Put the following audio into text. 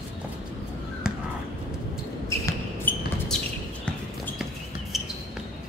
(no speech)